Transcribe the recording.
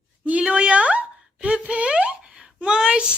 Niloya, Pepe, Marşa.